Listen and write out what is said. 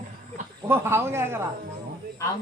ஓ, அவங்க கேக்குறான்.